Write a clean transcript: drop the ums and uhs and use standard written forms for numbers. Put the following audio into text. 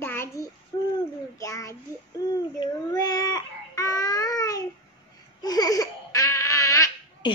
Daddy, where are you?